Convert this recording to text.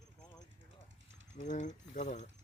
Bugün dada.